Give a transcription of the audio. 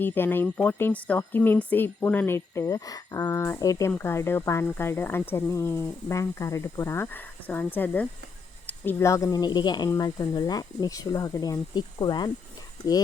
ದೀತೆನ importance documents ಇಪ್ಪುನ net ATM card, PAN card, ಅಂಚನೆ bank card ಪೂರ. ಸೊ ಅಂಚಾದ್ ಈ ವ್ಲಾಗ್ ನಿನ್ನ ಇಡಿಗೆ ಎಂಡ್ ಮಲ್ತೊಂದುಲ್ಲೆ. ನೆಕ್ಸ್ಟ್ ವ್ಲಾಗ್ ಯಾನ್ ತಿಕ್ಕುವೆ.